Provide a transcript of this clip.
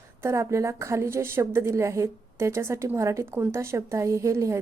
तर आपल्याला खाली जे शब्द दिले आहेत, त्याच्यासाठी मराठीत कोणता शब्द आहे हे लिहायचं.